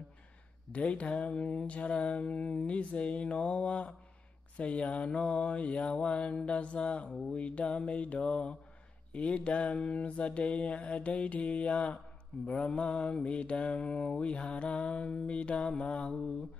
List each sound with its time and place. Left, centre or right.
0.7 s mantra: left